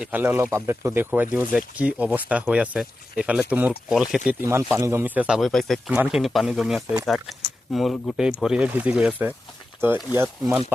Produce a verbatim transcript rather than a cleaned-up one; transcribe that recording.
ইফালে অলপ আপডেটটো দেখুৱাই দিওঁ যে কি অৱস্থা হৈ আছে। এইফালেতো মোৰ কল খেতিত ইমান পানী জমিছে, চাবই পাইছে কিমানখিনি পানী জমি আছে। চাক, মোৰ গোটেই ভৰিয়ে ভিজি গৈ আছে। তো ইয়াত ইমান।